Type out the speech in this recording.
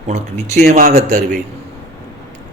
உனக்கு நிச்சயமாக தருவேன்.